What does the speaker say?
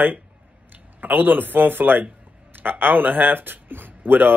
I was on the phone for like an hour and a half with